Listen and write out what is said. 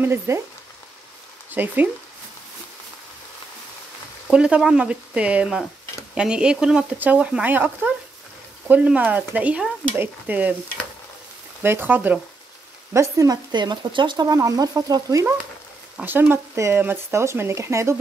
إزاي، شايفين؟ كل طبعا ما يعني إيه، كل ما بتتشوح معايا أكتر كل ما تلاقيها بقت خضرة. بس ما تحطيهاش طبعا على النار فترة طويلة عشان ما تستواش منك. إحنا يا دوب.